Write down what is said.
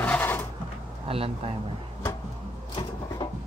Alan timer.